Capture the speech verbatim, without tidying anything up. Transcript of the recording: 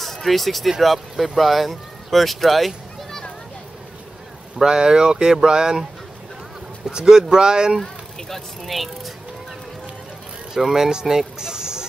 three sixty drop by Brian. First try. Brian, are you okay, Brian? It's good, Brian. He got snaked. So many snakes.